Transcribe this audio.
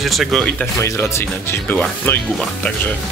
Czego i taśma izolacyjna gdzieś była. No i guma, także.